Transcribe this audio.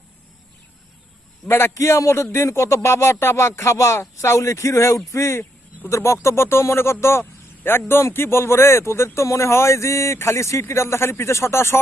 বেটা কিয়ামতের দিন কত বাবা টাবা খাবা চাউলে ক্ষীর হয়ে উঠবি। তোদের বক্তব্য তো মনে করতো একদম কি বলবো রে, তোদের তো মনে হয় যে খালি সিট কিটাল খালি পিছে শটা।